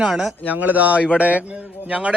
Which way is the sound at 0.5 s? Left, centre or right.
Right.